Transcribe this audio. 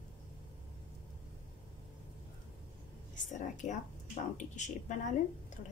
इस तरह के आप बाउंटी की शेप बना लें। थोड़ा।